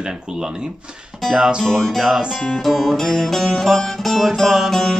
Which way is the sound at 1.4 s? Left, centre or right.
Centre.